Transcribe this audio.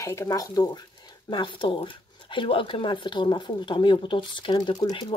حاجة، مع خضار، مع فطار، حلو قوي كمان مع الفطار، مع فول وطعميه وبطاطس، الكلام ده كله حلو.